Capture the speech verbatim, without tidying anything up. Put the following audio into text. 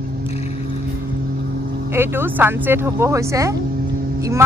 এইটো ছানছেট হ'ব হৈছে। ইমান।